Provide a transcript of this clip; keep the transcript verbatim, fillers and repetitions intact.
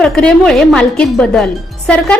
प्रक्रियेमुळे मालकीत बदल. सरकार.